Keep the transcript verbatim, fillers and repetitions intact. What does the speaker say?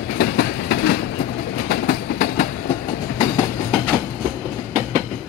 (no speech)